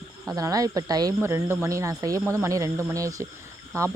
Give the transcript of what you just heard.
அதனால் இப்போ டைமு 2 மணி. நான் செய்யும் போது மணி 2 மணி ஆயிடுச்சு. சாப்பிட.